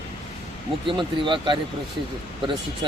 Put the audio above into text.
मुख्यमंत्री युवा कार्य प्रशिक्षण.